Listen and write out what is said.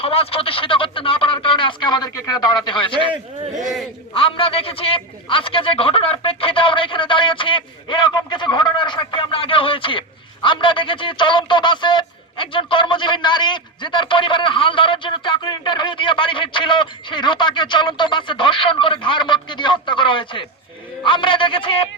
সমাজ প্রতিষ্ঠিত করতে না পারার কারণে আজকে আমাদেরকে এখানে দাঁড়াতে হয়েছে। আমরা দেখেছি আজকে যে ঘটনার প্রেক্ষিতে আমরা এখানে দাঁড়িয়েছি, এরকম কিছু ঘটনার সাক্ষী আমরা আগে হয়েছি। আমরা দেখেছি চলন্ত বাসে একজন কর্মজীবী নারী যে তার পরিবারের হাল ধরার জন্য চাকরির ইন্টারভিউ দিয়ে বাড়ি ফিরছিল, সেই রূপাকে চলন্ত বাসে ধর্ষণ করে ঘাড় মটকে দিয়ে হত্যা করা হয়েছে। আমরা দেখেছি।